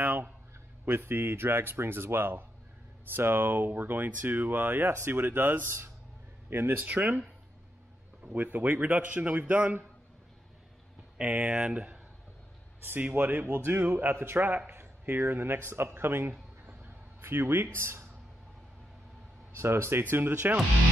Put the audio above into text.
Now with the drag springs as well. So we're going to, yeah, see what it does in this trim with the weight reduction that we've done and see what it will do at the track here in the next upcoming few weeks. So stay tuned to the channel.